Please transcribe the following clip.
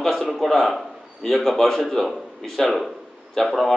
నమ్మకస్తులు కూడా మీ యొక్క భవిష్యత్తులో విషయాలు చెప్పడం.